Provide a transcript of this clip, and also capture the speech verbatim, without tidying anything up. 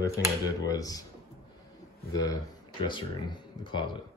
Other thing I did was the dresser in the closet.